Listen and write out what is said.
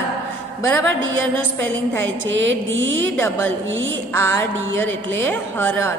બરાબર? ડિયરનો સ્પેલિંગ થાય છે DEER, deer એટલે હરણ.